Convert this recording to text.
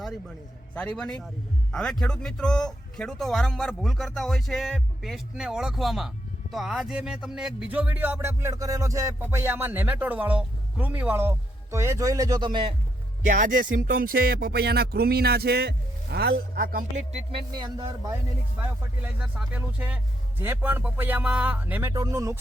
સારી બની છે. સારી બની. સારી બની. હવે ખેડૂત મિત્રો, ખેડૂતો વારંવાર ભૂલ કરતા હોય છે પેસ્ટને ઓળખવામાં. તો આ જે મેં તમને એક બીજો વિડીયો આપણે અપલોડ કરેલો છે પપૈયામાં નેમેટોડ વાળો, કૃમિ વાળો, તો એ જોઈ લેજો તમે કે આ જે સિમ્ટોમ છે એ પપૈયાના કૃમિના છે. હાલ આ કમ્પ્લીટ ટ્રીટમેન્ટની અંદર બાયોનેલિક્સ બાયો ફર્ટિલાઇઝર્સ આપેલું છે, જે પણ પપૈયામાં નેમેટોડનું નુકસાન.